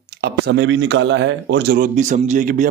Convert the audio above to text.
अब समय भी निकाला है और ज़रूरत भी समझी है कि भैया।